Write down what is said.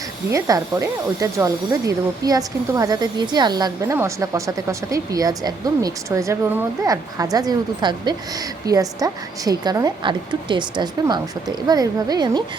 দিয়ে তারপরে ওইটা জলগুলো দিয়ে দেবো। পেঁয়াজ কিন্তু ভাজাতে দিয়েছি, আর লাগবে না, মশলা কষাতে কষাতেই পেঁয়াজ একদম মিক্সড হয়ে যাবে ওর মধ্যে। আর ভাজা যেহেতু থাকবে পেঁয়াজটা, সেই কারণে আর একটু টেস্ট আসবে মাংসতে। এবার এভাবেই আমি